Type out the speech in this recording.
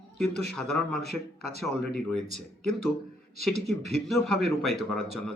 কিন্তু সাধারণ মানুষের কাছে অলরেডি রয়েছে, কিন্তু সেটিকে ভিন্নভাবে রূপায়িত করার জন্য।